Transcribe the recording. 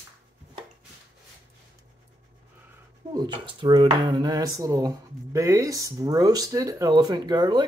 We'll just throw down a nice little base of roasted elephant garlic.